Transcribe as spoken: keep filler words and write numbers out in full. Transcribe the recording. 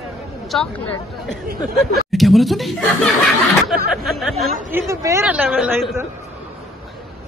Chocolate. ಇದು ಬೇರೆ level ಆಯ್ತು.